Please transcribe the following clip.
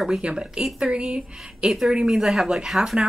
Waking up at 8:30. 8:30 means I have like half an hour.